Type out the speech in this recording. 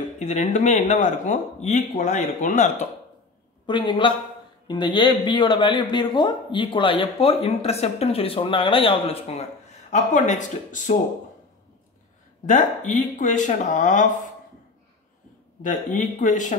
இது ரெண்டுமே என்னவா இருக்கும்? ஈக்குவலாக இருக்கும்னு அர்த்தம். புரிஞ்சுங்களா? இந்த ஏ பியோட வேல்யூ எப்படி இருக்கும்? ஈக்குவலா. எப்போ இன்டர்செப்ட்னு சொல்லி சொன்னாங்கன்னா ஞாபகத்தில் வச்சுக்கோங்க. அப்போ next, so the equation.